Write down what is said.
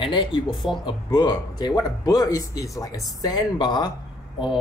And then it will form a burr. Okay, what a burr is, is like a sandbar or